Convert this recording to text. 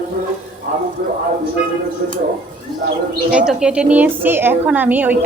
এই তো কেটে নিয়ে এসেছি। এখন আমি ওই